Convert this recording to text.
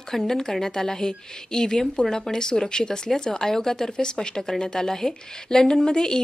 खंडन करण्यात आलं आहे. ईव्हीएम पूर्णपणे सुरक्षित असल्याचं आयोगातर्फे स्पष्ट करण्यात आलं आहे. लंडनमध्ये.